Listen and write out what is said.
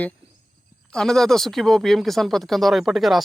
Annadata Sukhibhava PM Kisan పథకం ద్వారా ఇప్పటికే రాష్ట్ర